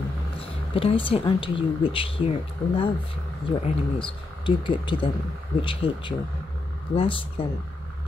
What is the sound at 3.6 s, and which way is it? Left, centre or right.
Speech, centre.